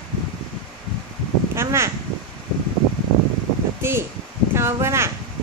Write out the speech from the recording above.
Come lah. Roti, come over lah.